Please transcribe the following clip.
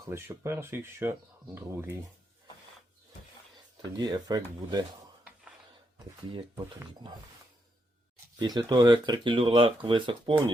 Що перший, що другий. Тоді ефект буде такий, як потрібно. Після того, як кракелюр лак висох повністю,